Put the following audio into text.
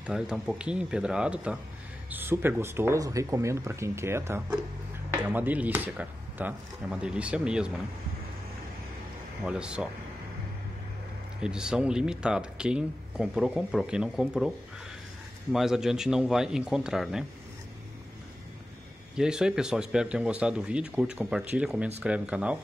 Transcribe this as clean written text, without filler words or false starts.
Tá? Ele tá um pouquinho empedrado, tá? Super gostoso, recomendo pra quem quer, tá? É uma delícia, cara, tá? É uma delícia mesmo, né? Olha só. Edição limitada. Quem comprou, comprou. Quem não comprou, mais adiante não vai encontrar, né? E é isso aí, pessoal. Espero que tenham gostado do vídeo. Curte, compartilha, comenta, inscreve no canal.